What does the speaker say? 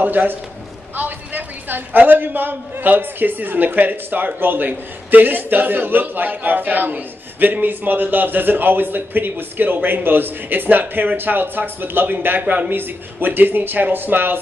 Apologize. Always be there for you, son. I love you, Mom. Hugs, kisses, and the credits start rolling. This doesn't look like our families. Vietnamese mother love doesn't always look pretty with Skittle rainbows. It's not parent-child talks with loving background music, with Disney Channel smiles.